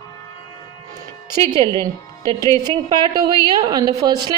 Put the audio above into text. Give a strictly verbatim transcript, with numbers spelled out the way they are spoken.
See children, the tracing part over here on the first line.